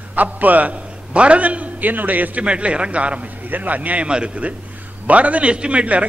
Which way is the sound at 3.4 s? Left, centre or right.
Right.